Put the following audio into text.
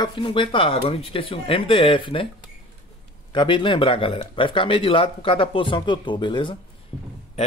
Que não aguenta água, me esqueci um MDF, né? Acabei de lembrar, galera. Vai ficar meio de lado por causa da posição que eu tô, beleza?